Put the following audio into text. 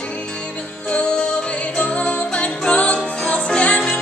Even though it all went wrong, I'll stand.